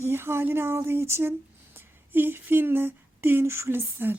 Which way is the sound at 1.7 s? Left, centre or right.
Right.